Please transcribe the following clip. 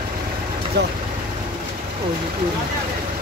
ठिक छ।